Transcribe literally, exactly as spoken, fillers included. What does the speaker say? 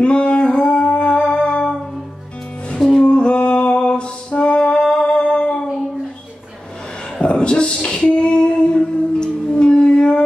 My heart full of sorrows, I've just killed.